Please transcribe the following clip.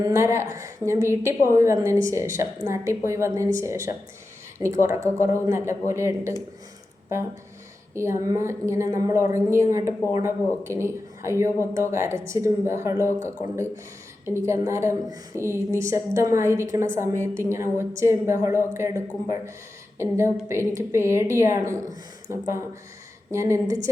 ഞാൻ വീട്ടിൽ പോയി വന്നതിന് ശേഷം, നാട്ടിൽ പോയി വന്നതിന് ശേഷം എനിക്ക് ഉറക്കക്കുറവ് നല്ല പോലെയുണ്ട്. അപ്പം ഈ അമ്മ ഇങ്ങനെ നമ്മൾ ഉറങ്ങി അങ്ങോട്ട് പോണ പോക്കിന് അയ്യോ പൊത്തോ കരച്ചിലും ബഹളമൊക്കെ കൊണ്ട് എനിക്കന്നേരം ഈ നിശബ്ദമായിരിക്കണ സമയത്തിങ്ങനെ ഒച്ചയും ബഹളമൊക്കെ എടുക്കുമ്പോൾ എനിക്ക് പേടിയാണ്. അപ്പം ഞാൻ എന്ത്.